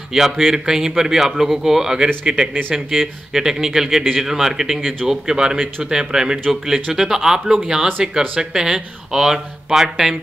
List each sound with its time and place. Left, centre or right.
0.1 s a man's voice: centre; by 2.5 s right
2.7 s a man's voice: centre